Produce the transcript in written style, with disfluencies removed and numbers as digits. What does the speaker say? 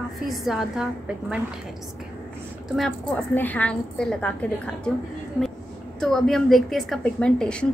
काफ़ी ज़्यादा पिगमेंट है इसके। तो मैं आपको अपने हैंड पे लगा के दिखाती हूँ। तो अभी हम देखते हैं इसका पिगमेंटेशन।